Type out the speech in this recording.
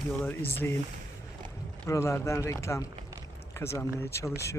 Videolar izleyin. Buralardan reklam kazanmaya çalışıyorum.